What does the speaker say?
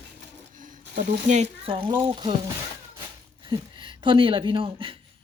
ปลาดุกใหญ่2 โลครึ่ง เท่านี้แหละพี่น้อง